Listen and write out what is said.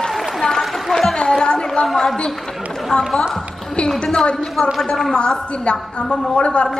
നാട്ടിൽ കൂടെ വരാനുള്ള മടി. അപ്പൊ വീട്ടിൽ നിന്ന് ഒരുങ്ങി പുറപ്പെട്ടപ്പോ മാസ്ക് ഇല്ല. അപ്പൊ മോള് പറഞ്ഞു.